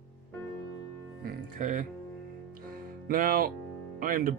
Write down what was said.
Okay. Now, I am